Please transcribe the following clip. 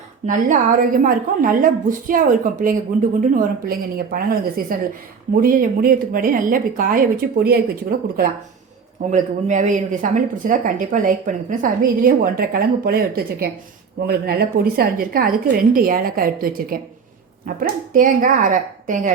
நல்ல ஆரோக்கியமாக இருக்கும், நல்ல புஷ்டியாகவும் இருக்கும். பிள்ளைங்க குண்டு குண்டுன்னு வரும் பிள்ளைங்க. நீங்கள் பனங்கிழங்கு சீசனில் முடியறதுக்கு முன்னாடியே நல்லா இப்படி காய வச்சு பொடியாக்கி வச்சு கூட கொடுக்கலாம். உங்களுக்கு உண்மையாகவே என்னுடைய சமையல் பிடிச்சதா கண்டிப்பாக லைக் பண்ணுங்கள் ஃப்ரெண்ட்ஸ். அதுமாதிரி இதுலேயும் 1.5 கிழங்கு போல் எடுத்து வச்சுருக்கேன். உங்களுக்கு நல்லா பொடிசாக அரிஞ்சிருக்கேன். அதுக்கு 2 ஏலக்காய் எடுத்து வச்சுருக்கேன். அப்புறம் தேங்காய் அரை தேங்காய்.